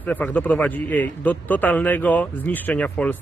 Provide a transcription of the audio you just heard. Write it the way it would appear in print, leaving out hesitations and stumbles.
Strefach doprowadzi jej do totalnego zniszczenia w Polsce.